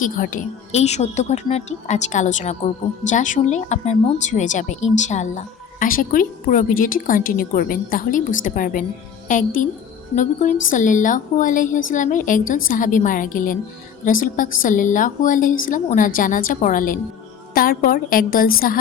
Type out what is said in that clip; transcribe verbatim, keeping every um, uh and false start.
কি ঘটে? এই সত্য ঘটনাটি আজকে আলোচনা করব, যা শুনলে আপনার মন ছুঁয়ে যাবে ইনশাআল্লাহ। আশা করি পুরো ভিডিওটি কন্টিনিউ করবেন, তাহলেই বুঝতে পারবেন। একদিন নবী করিম সাল্লাল্লাহু আলাইহি ওয়াসাল্লামের একজন সাহাবী মারা গেলেন। রাসূল পাক সাল্লাল্লাহু আলাইহি ওয়াসাল্লাম ওনার জানাজা পড়ালেন। তারপর একদল সাহাবী।